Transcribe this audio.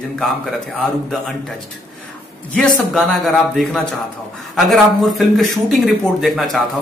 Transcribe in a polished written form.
काम करत है, आरुग the untouched, ये सब गाना अगर आप देखना चाहत हो, अगर आप मोर फिल्म के शूटिंग रिपोर्ट देखना चाहत हो।